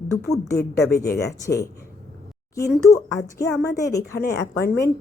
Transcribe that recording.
দুপুর 1:30 বেজে গেছে, কিন্তু আজকে আমাদের এখানে অ্যাপয়েন্টমেন্ট।